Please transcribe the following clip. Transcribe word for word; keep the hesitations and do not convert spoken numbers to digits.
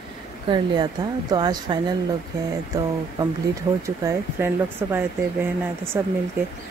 कर लिया था। तो आज फाइनल लुक है, तो कंप्लीट हो चुका है। फ्रेंड लोग सब आए थे, बहन आए थे, सब मिलके।